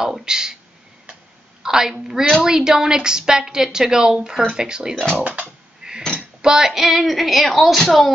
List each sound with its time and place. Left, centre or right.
0.0 s a woman's voice: centre
1.6 s a sound: centre
2.0 s a woman's voice: centre
4.9 s speech: centre
5.8 s a sound: centre
6.4 s female singing: centre
6.7 s female singing: centre